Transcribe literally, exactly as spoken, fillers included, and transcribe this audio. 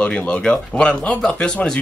Logo. But what I love about this one is you